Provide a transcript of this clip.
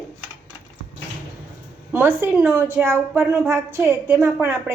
મશીનનો જે આ ઉપરનો ભાગ છે તેમાં પણ આપણે.